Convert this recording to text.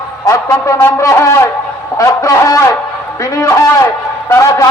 অত্যন্ত নম্র হয়, ভদ্র হয়, বিনয়ী হয়। তারা।